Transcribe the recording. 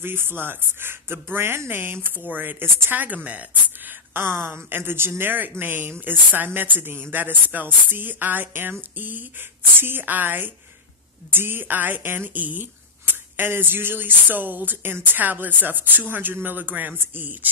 Reflux. The brand name for it is Tagamet, and the generic name is cimetidine. That is spelled Cimetidine, and is usually sold in tablets of 200 milligrams each.